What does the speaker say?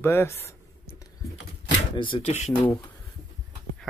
Berth. There's additional.